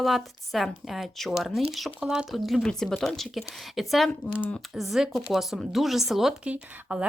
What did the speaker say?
Це чорний шоколад. От люблю ці батончики. І це з кокосом. Дуже солодкий, але.